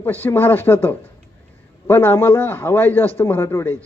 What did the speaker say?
पश्चिम महाराष्ट्रात आहोत, पण आम्हाला हवाई जास्त मराठवाड्याची.